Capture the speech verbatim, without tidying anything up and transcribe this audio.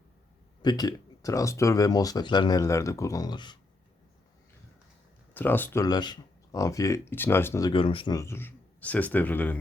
Peki transistör ve MOSFET'ler nerelerde kullanılır? Transistörler amfiyi içine açtığınızda görmüşsünüzdür. Ses devrelerinde.